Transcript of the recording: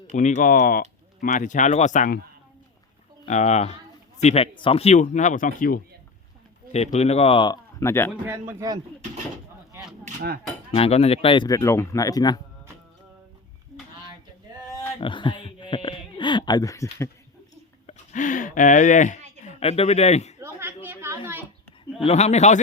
พรุ่งนี้ก็มาแต่เช้าแล้วก็สั่ง ซีแพค2คิวนะครับผม2คิว เทพื้นแล้วก็น่าจะ มนแคนมนแคน งานก็น่าจะใกล้สำเร็จลงนะ FC นะ ไอ้ดู เอ้ยไอ้ดูไปแดง ลงฮักเมียเขาหน่อย ลงห้างไม่เขาสิ